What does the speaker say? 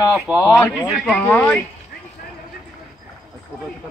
Pojď, pojď.